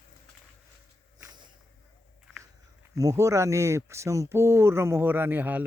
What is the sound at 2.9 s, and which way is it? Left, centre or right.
Speech, right.